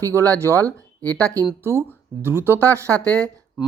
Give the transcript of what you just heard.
গোলা জল এটা কিন্তু দ্রুততার সাথে।